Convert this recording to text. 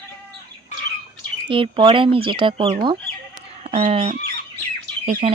এরপরে আমি যেটা করব, এখানে।